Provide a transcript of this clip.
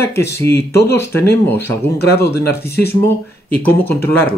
Que si todos tenemos algún grado de narcisismo y cómo controlarlo.